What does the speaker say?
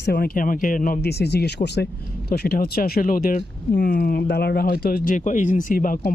অনেকে আমাকে নক দিয়েছে, জিজ্ঞেস করছে। তো সেটা হচ্ছে আসলে ওদের দালালরা হয়তো যে এজেন্সি বা।